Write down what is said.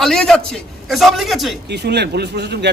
পালিয়ে যাচ্ছে, এসব লিখেছে। কি শুনলেন? পুলিশ প্রশাসন?